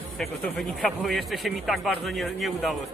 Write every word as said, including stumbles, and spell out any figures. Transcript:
Z tego to wynika, bo jeszcze się mi tak bardzo nie, nie udało.